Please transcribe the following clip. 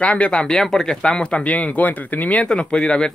Cambia también porque estamos también en Go Entretenimiento. Nos puede ir a ver.